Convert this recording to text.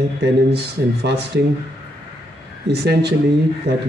Penance and fasting, essentially that